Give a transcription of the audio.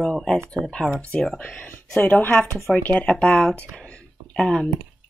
S to the power of 0. So you don't have to forget about